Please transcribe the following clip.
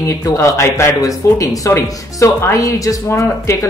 it to iPadOS 14. Sorry. So I just want to take a